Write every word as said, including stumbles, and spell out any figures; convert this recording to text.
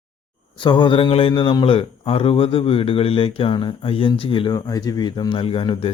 സഹോദരങ്ങളെ, ഇന്ന് നമ്മൾ അറുപത് വീടുകളിലേക്കാണ് അയ്യഞ്ച് കിലോ അരി വീതം നൽകാൻ ഉദ്ദേശിക്കുന്നത്.